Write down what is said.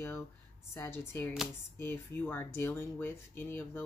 Sagittarius, if you are dealing with any of those.